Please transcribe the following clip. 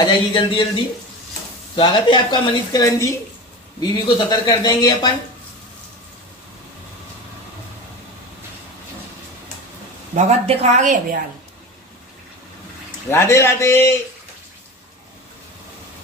आ जाइए जल्दी जल्दी। स्वागत है आपका मनीष करण जी। बीवी को सतर्क कर देंगे अपन। भगत दिखा गए अभियान। राधे राधे।